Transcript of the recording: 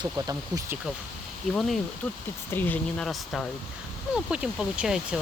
Сколько там кустиків. І вони тут підстрижені, наростають. Ну, а потім виходить.